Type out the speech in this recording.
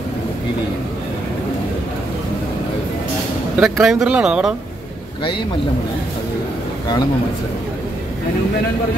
Feel ചെയ്യുന്നു. ചേട്ടാ, crime ത്രില്ലാണോ പടം? ക്രൈം അല്ല മോനെ, അത് കാണുമ്പോൾ മനസ്സിലാവും.